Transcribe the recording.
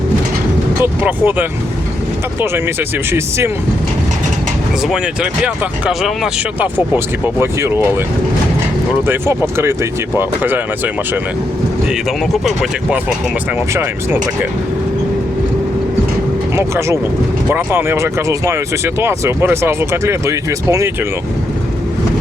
Тут проходить, та теж місяців 6-7. Дзвонять ребята, каже, а в нас счета фоповські поблокували. У людей ФОП відкритий, типа, хазяїна цієї машини. І давно купив по техпаспорту, ми з ним общаємось, ну таке. Ну, кажу, братан, я вже, кажу, знаю цю ситуацію, бери сразу котлету, їдь в исполнительну.